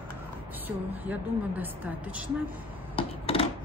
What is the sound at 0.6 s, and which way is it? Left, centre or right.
A woman's voice, centre.